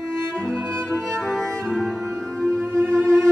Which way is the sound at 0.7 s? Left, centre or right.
Centre.